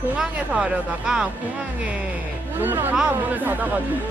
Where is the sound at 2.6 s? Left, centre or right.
Right.